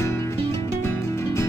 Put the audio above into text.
(no speech)